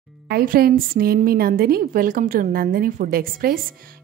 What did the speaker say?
Hi friends, నేను మీ Nandini. Welcome to Nandini food express.